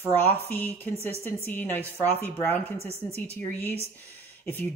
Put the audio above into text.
Frothy consistency, nice frothy brown consistency to your yeast. If you